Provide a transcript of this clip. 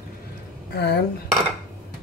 And